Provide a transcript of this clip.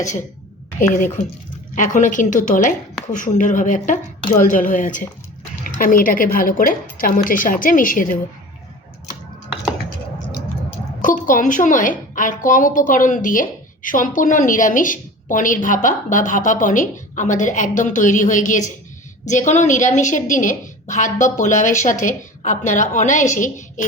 আছে। এই যে দেখুন, এখনও কিন্তু তলায় খুব সুন্দরভাবে একটা জল জল হয়ে আছে। আমি এটাকে ভালো করে চামচের সাহায্যে মিশিয়ে দেব। খুব কম সময়ে আর কম উপকরণ দিয়ে সম্পূর্ণ নিরামিষ পনির ভাপা বা ভাপা পনির আমাদের একদম তৈরি হয়ে গিয়েছে। যে কোনো নিরামিষের দিনে ভাত বা পোলাওয়ের সাথে আপনারা অনায়াসেই এই